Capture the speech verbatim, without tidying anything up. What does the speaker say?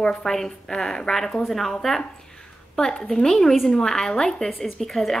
For fighting uh, radicals and all of that. But the main reason why I like this is because it